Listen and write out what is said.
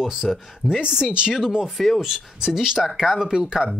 Nesse sentido, Morpheus se destacava pelo cabelo.